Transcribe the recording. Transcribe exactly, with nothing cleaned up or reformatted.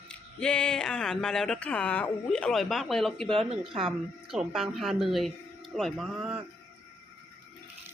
เย่อาหารมาแล้วนะคะอุ้ยอร่อยมากเลยเรากินไปแล้วหนึ่งคำขนมปังทาเนย อร่อยมาก